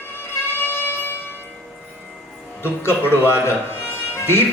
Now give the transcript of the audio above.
ದುಃಖ ಪಡುವಾಗ ದೀಪ.